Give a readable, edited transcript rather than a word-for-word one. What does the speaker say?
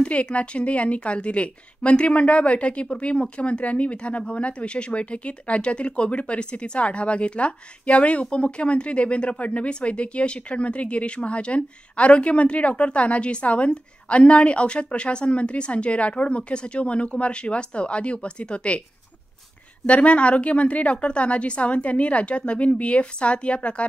एकनाथ शिंदे यांनी काल दिले. मंत्रिमंडळ बैठकीपूर्वी मुख्यमंत्र्यांनी विधानभवनात विशेष बैठकीत राज्यातील कोविड परिस्थितीचा आढावा घेतला. यावेळी उपमुख्यमंत्री देवेंद्र फडणवीस, वैद्यकीय शिक्षण मंत्री गिरीश महाजन, आरोग्यमंत्री डॉ. तानाजी सावंत, अन्न आणि औषध प्रशासन मंत्री संजय राठोड, मुख्य सचिव मनुकुमार श्रीवास्तव आदी उपस्थित होते. दरम्यान आरोग्यमंत्री डॉ. तानाजी सावंत यांनी राज्यात नवीन BF.7 या प्रकार.